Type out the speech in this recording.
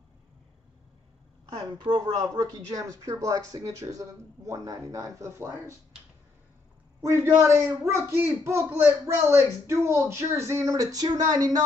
Ivan Provorov, rookie gems, pure black signatures at 199 for the Flyers. We've got a rookie booklet relics dual jersey number to 299.